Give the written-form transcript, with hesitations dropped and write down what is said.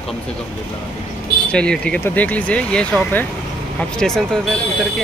कम से कम रेट लगा देंगे। चलिए ठीक है, तो देख लीजिए ये शॉप है। आप स्टेशन से उतर के।